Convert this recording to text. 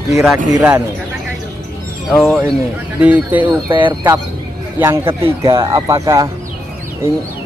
Kira-kira nih. Oh, ini di PUPR Cup yang ketiga, apakah ini?